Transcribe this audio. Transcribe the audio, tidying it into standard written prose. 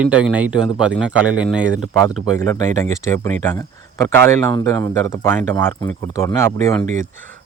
அவங்க நைட்டு வந்து பார்த்திங்கன்னா காலையில் என்ன ஏதுன்ட்டு பார்த்துட்டு போய்க்கலாம். நைட் அங்கே ஸ்டே பண்ணிட்டாங்க. அப்புறம் காலையில் வந்து நம்ம இந்த இடத்த பாயிண்ட்டை மார்க் பண்ணி கொடுத்த உடனே அப்படியே வண்டி.